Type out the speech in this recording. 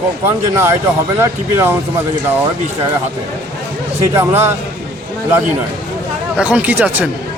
কন যে না, এটা হবে না, টিফিন তোমাদেরকে দেওয়া হবে 20 টাকা হাতে, সেটা আমরা রাজি নয়। এখন কি চাচ্ছেন?